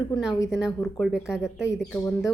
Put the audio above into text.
ನಾವು ಇದನ್ನು ಹುರ್ಕೊಳ್ಬೇಕಾಗತ್ತೆ. ಇದಕ್ಕೆ ಒಂದು.